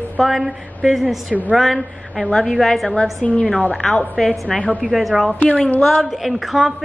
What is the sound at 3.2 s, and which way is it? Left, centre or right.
Speech, left.